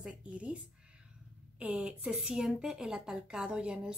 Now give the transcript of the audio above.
De iris. Se siente el atalcado ya en el